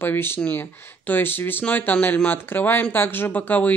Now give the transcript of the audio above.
по весне. То есть весной тоннель мы открываем также боковые.